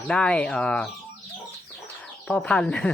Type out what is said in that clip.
ได้ พ่อพันธุ์